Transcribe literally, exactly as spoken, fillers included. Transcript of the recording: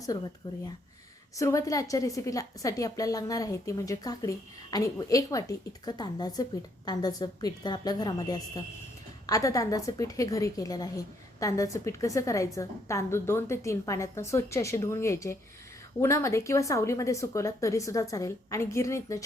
सुरुवात करूया. सुरुवातीला आजच्या रेसिपीला साठी आपल्याला लागणार आहे ती म्हणजे काकडी आणि एक वाटी इतकं तांदळाचं पीठ. तांदळाचं पीठ तर आपल्या घरामध्ये असतं. आता तांदळाचं पीठ हे घरी केलेलं आहे. तांदळाचं पीठ कसं करायचं? तांदूळ दोन ते तीन पाण्यातनं स्वच्छ असे धुवून घ्यायचे. उन्हामध्ये किंवा सावलीमध्ये सुकवला तरीसुद्धा चालेल आणि गिरणीतनं.